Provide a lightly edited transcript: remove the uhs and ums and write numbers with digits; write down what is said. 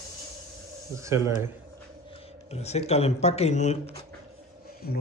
Se le reseca el empaque y no.